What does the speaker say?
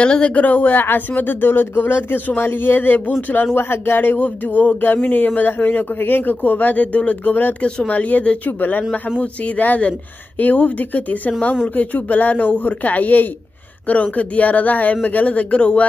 Magaalada Garowe ee caasimada dowlad goboleedka Soomaaliyeed ee Puntland waxaa gaadhay wafdi uu hogaaminayo madaxweyne ku-xigeenka koowaad ee dowlad goboleedka Soomaaliyeed ee Jubbaland, Maxamuud Sayid Aadan, iyo wafdi ka tirsan maamulka Jubbaland oo uu horkacayay. Garoonka diyaaradaha ee magaalada Garowe.